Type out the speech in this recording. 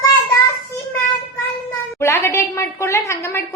ಉಳ್ಳಾಗಡ್ಡಿ ಹಾಕಿ ಮಾಡ್ಕೊಳ್ಳ, ಹಂಗ ಮಾಡ್ಕೊ.